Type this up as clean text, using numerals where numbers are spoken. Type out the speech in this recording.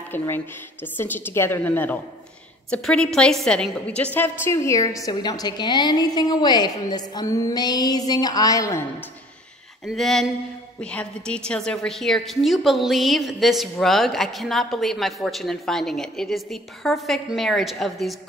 Napkin ring to cinch it together in the middle. It's a pretty place setting, but we just have two here, so we don't take anything away from this amazing island. And then we have the details over here. Can you believe this rug? I cannot believe my fortune in finding it. It is the perfect marriage of these